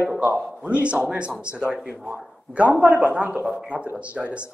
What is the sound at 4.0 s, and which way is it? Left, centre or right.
Speech, right.